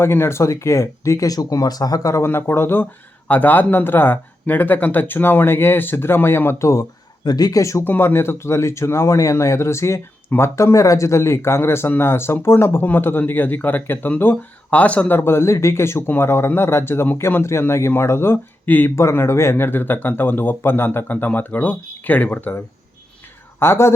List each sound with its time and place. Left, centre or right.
0.0 s speech: left
2.2 s speech: left
7.3 s speech: left
7.9 s speech: left